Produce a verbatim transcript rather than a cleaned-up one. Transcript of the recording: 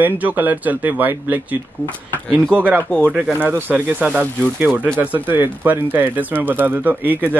Main जो colour चलते हैं व्हाइट, ब्लैक, चिटकू, इनको अगर आपको ऑर्डर करना है तो सर के साथ आप जुड़ के ऑर्डर कर सकते हो। एक बार इनका एड्रेस मैं बता देता हूँ, एक हजार।